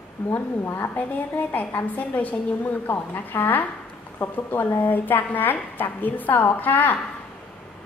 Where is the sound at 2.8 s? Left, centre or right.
Left.